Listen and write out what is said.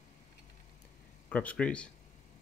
Grub screws.